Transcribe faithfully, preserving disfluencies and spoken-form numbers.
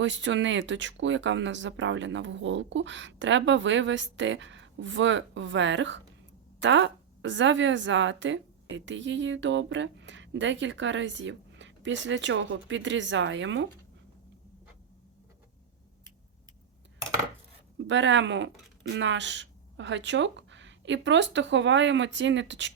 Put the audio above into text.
Ось цю ниточку, яка в нас заправлена в голку, треба вивести вверх та зав'язати її добре декілька разів. Після чого підрізаємо, беремо наш гачок і просто ховаємо ці ниточки.